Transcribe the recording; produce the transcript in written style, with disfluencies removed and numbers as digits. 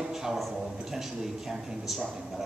Powerful and potentially campaign disrupting, but